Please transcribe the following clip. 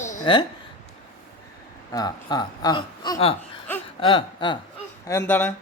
ഏ ആ ആ ആ ആ ആ ആ എന്താണ്?